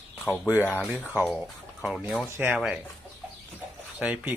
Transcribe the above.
ข้าวเบื่อหรือข้าวเหนียวแช่ไว้ ใส่พริก